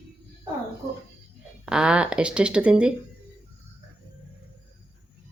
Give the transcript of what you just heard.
ನಾಲ್ಕು. ಎಷ್ಟೆಷ್ಟು ತಿಂದಿ?